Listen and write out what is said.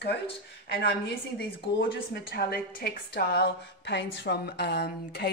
Coat, and I'm using these gorgeous metallic textile paints from